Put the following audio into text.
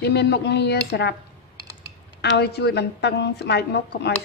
វាមានមុខងារសម្រាប់ឲ្យជួយបន្តឹងស្បែកមុខកុំឲ្យ។